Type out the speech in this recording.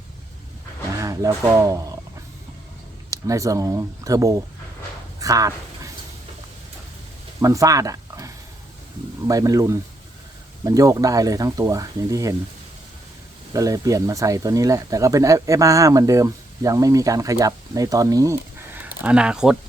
นะฮะแล้วก็ ในส่วนของเทอร์โบ ขาด มันฟาดอะ ใบมันลุน มันโยกได้เลยทั้งตัวอย่างที่เห็น ก็เลยเปลี่ยนมาใส่ตัวนี้แหละ แต่ก็เป็น F55 เหมือนเดิม ยังไม่มีการขยับในตอนนี้ อนาคต